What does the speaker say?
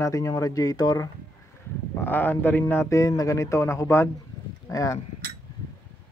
Natin yung radiator. Paaandarin natin na ganito na hubad. Ayan.